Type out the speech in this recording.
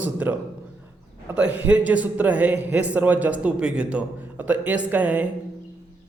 सूत्र. आता हे जे सूत्र आहे हे सर्वात जास्त उपयोगी होतं. आता एस काय आहे?